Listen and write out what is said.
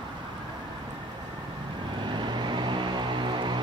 (no speech)